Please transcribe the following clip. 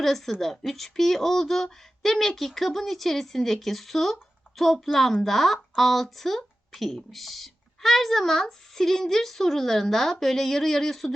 Burası da 3 pi oldu. Demek ki kabın içerisindeki su toplamda 6 pi'ymiş. Her zaman silindir sorularında böyle yarı yarıya su